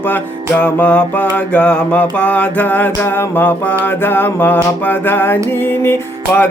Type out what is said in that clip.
പ ഗ മ പ ഗ മ പ ധ ധ മ പ ധ മ പ ധ നി നി പ.